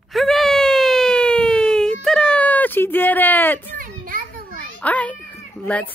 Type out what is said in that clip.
Hooray! Ta-da! She did it! Another one. All right, let's